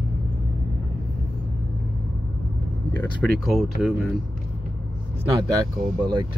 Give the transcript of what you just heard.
Yeah, it's pretty cold too, man. It's not that cold, but like